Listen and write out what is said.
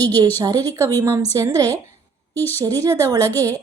ಹೀಗೆ ಶಾರೀರಿಕ ಮೀಮಾಂಸೆ ಅಂದರೆ ಈ ಶರೀರದ ಒಳಗೆ.